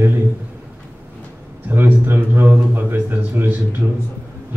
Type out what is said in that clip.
ಹೇಳಿ ಚಲನಚಿತ್ರ ನಟರವರು ಭಾಗವಹಿಸ್ತಾರೆ, ಸುನೀಲ್ ಶೆಟ್ಟರು.